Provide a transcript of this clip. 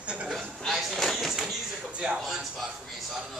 Actually, he's a complete blind spot for me, so I don't know.